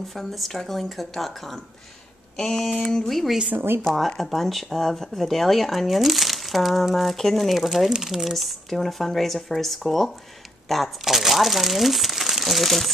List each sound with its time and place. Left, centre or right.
0.1 s speech: centre
2.3 s a sound: centre
2.8 s speech: centre
3.5 s speech: right
3.8 s speech: centre